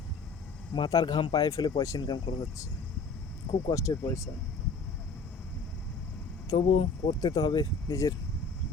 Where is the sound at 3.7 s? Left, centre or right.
Left.